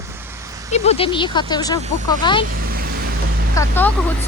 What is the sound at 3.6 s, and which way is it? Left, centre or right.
Speech, centre.